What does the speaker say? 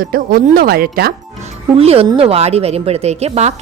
ഇട്ട് ഒന്ന് വഴറ്റാം. ഉള്ളി ഒന്ന് വാടി വരുമ്പോഴത്തേക്ക് ബാക്കി